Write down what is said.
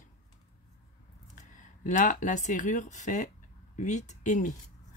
Là, la serrure fait 8,5.